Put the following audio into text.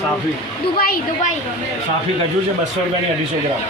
Safi. Dubai, Dubai. Safi ખજૂર છે, 200 રૂપિયાની 250 ગ્રામ.